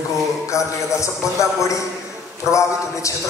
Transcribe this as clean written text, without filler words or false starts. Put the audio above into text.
को कारणले गर्दा सबभन्दा बढी प्रभावित हुने क्षेत्र।